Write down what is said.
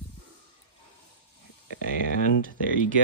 And there you go.